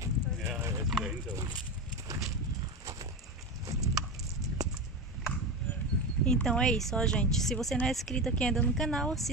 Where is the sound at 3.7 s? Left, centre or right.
Right.